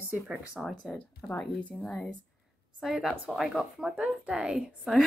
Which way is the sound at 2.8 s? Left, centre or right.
Centre.